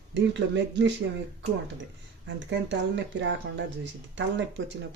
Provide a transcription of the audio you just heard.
దీంట్లో మెగ్నీషియం ఎక్కువ ఉంటుంది, అందుకని తలనొప్పి రాకుండా చూసింది. తలనొప్పి వచ్చినప్పుడు.